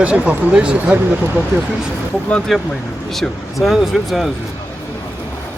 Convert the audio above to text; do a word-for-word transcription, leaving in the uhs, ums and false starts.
Her şeyin farkındayız. Her gün de toplantı yapıyoruz. Toplantı yapmayın. İş yok. Sana da söylüyorum, sana da söylüyorum.